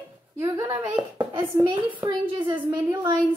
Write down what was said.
You're gonna make as many fringes, as many lines.